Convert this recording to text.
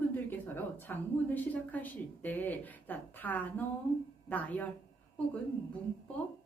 분들께서요, 작문을 시작하실 때 자, 단어 나열 혹은 문법.